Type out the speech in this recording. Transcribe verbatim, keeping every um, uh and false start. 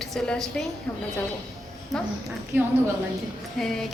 চলে আসলেই আমরা যাব না? আর কি অন্ধকার লাগছে। হ্যাঁ।